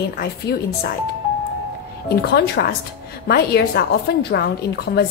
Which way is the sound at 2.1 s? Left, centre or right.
Left.